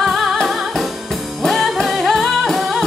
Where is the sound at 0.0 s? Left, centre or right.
Centre.